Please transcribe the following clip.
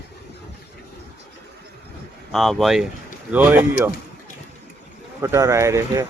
હા ભાઈ, જોઈ લ્યો, ખટારા હારે છે.